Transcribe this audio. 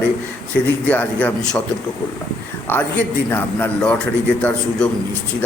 সেদিক দিয়ে আজকে আমি সতর্ক করলাম। আজকের দিনে আপনার লটারি জেতার সুযোগ নিশ্চিত।